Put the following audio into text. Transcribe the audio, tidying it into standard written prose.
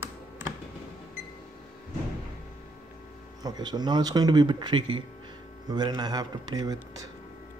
Okay, so now it's going to be a bit tricky, wherein I have to play with.